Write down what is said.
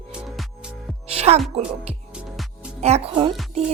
শাকগুলোকে। এখন দিয়ে